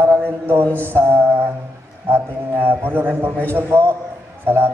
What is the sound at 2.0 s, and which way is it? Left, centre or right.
A man's voice, right.